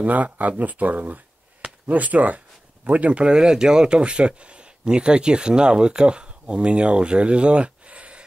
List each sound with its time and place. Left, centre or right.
0.0 s speech: right